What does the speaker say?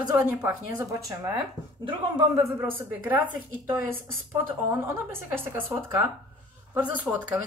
Bardzo ładnie pachnie, zobaczymy. Drugą bombę wybrał sobie Gracyk i to jest Spot On. Ona jest jakaś taka słodka, bardzo słodka.